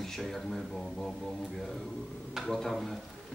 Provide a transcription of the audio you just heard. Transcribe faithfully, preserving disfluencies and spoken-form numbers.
Dzisiaj jak my, bo, bo, bo mówię, łatamy.